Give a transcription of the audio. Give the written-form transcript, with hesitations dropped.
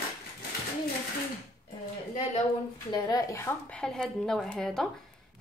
اللي ما فيه لا لون لا رائحة، بحال هذا النوع هذا.